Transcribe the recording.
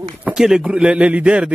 Qui est le leader?